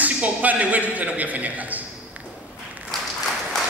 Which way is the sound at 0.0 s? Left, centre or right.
Right.